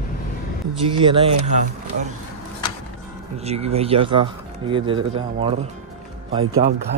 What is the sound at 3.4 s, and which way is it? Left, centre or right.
A man's voice, right.